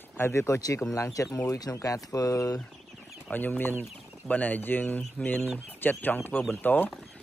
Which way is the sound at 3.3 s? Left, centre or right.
Left.